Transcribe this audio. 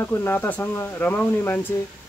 नातासँग रमाउने मान्छे।